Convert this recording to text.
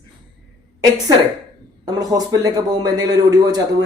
X-ray, നമ്മൾ ഹോസ്പിറ്റലിലൊക്കെ പോകുമ്പോൾ എന്തെങ്കിലും ഒരു ഒടിവോ ചതവോ.